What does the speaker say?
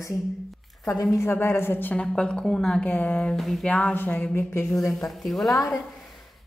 Così. Fatemi sapere se ce n'è qualcuna che vi piace, che vi è piaciuta in particolare.